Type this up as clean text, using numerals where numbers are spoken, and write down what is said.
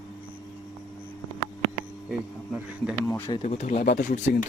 এই আপনার দেখেন মশারিতে কোথাও বাতাস উঠছে কিন্তু।